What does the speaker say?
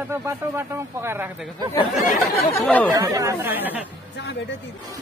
बाटो बाटोमा पकाएर राखिदिएको छ। जहाँ भेट्यो।